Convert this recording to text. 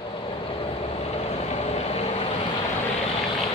(no speech)